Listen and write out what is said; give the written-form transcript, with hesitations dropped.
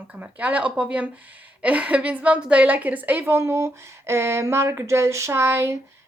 Kamerki, ale opowiem. Więc mam tutaj lakier z Avonu, Mark Gel Shine.